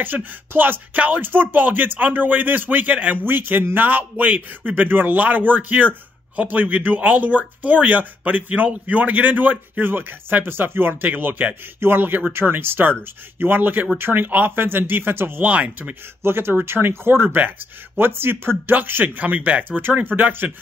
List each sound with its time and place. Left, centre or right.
0.0 s speech: right
3.3 s speech: right
15.4 s speech: right
16.2 s speech: right